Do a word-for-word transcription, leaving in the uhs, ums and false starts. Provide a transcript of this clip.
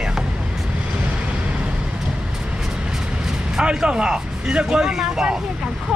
啊，你讲吼，伊这鲑鱼有无？